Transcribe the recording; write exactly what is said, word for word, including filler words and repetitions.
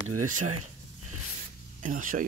Do this side, and I'll show you.